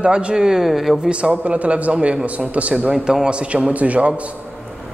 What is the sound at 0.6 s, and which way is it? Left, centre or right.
Speech, centre.